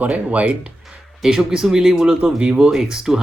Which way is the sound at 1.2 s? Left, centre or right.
Centre.